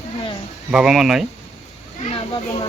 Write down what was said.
হ্যাঁ। বাবা মা নাই? না, বাবা মা।